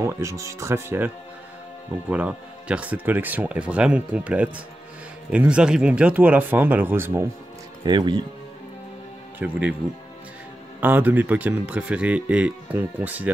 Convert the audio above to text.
Et j'en suis très fier. Donc voilà, car cette collection est vraiment complète. Et nous arrivons bientôt à la fin, malheureusement. Eh oui, que voulez-vous. Un de mes Pokémon préférés et qu'on considère